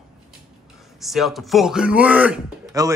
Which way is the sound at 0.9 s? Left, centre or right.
Centre.